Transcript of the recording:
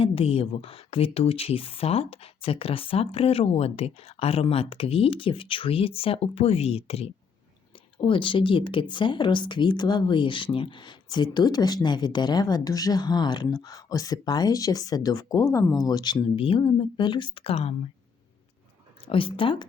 Диво, квітучий сад – це краса природи, аромат квітів чується у повітрі. Отже, дітки, це розквітла вишня. Цвітуть вишневі дерева дуже гарно, осипаючи все довкола молочно-білими пелюстками. Ось так.